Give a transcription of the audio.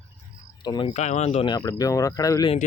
તો મેં કાંઈ વાંધો નહીં, આપણે ભેહું રખડાવી લઈએ.